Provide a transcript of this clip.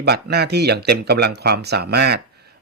บัติหน้าที่อย่างเต็มกำลังความสามารถ